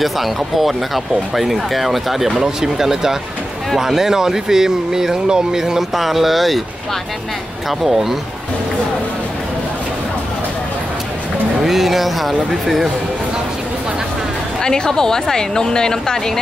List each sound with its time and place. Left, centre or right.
0.0 s speech: centre
7.8 s speech: centre
11.6 s speech: centre
14.6 s speech: centre